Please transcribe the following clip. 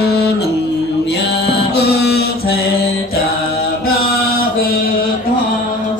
Lưng nhà ư thầy cha ba ư.